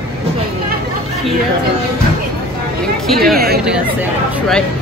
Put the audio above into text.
Kia and Kia are getting a sandwich, right?